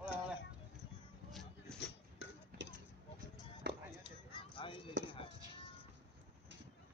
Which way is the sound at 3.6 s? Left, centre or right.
Right.